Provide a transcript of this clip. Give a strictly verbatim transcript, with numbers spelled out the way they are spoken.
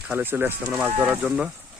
খালে চলে আসছি আমরা মাছ ধরার জন্য।